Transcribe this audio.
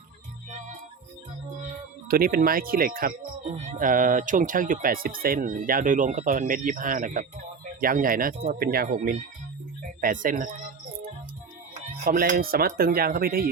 ตัวนี้เป็นไม้ขี้เหล็กครับ ช่วงชักอยู่ 80 เซนยาวโดยรวมก็ประมาณเมตร25นะครับ ยางใหญ่นะเพราะว่าเป็นยาง 6 มิล 8 เส้นนะ ความแรงสามารถเติมยางเข้าไปได้อีก